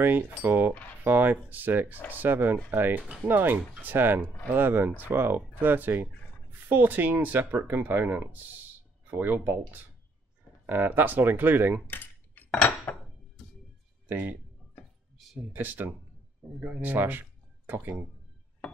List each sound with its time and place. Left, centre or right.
0.4 s speech: right
12.4 s cutlery: centre
14.0 s speech: right
15.5 s speech: right
16.5 s speech: centre
16.8 s speech: right